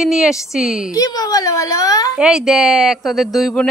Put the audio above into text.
নিয়ে এসছি। কি বলো বলো? এই দেখ, তোদের দুই বোনের।